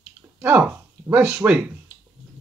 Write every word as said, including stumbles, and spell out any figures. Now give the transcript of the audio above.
Oh, very sweet.